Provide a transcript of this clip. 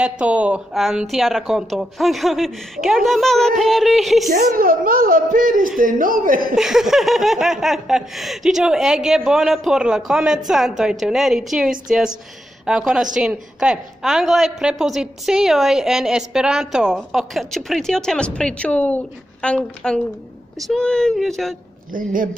Tia rakonto. Gerda malaperis! Gerda malaperis denove! Ĉi tio ege bona por la komencantoj, ĉu ne? Ni ĉiuj scias, konas ĝin. Kaj anglaj prepozicioj en Esperanto. Ĉu pri tio temas, pri ĉu anglismoj? Ne,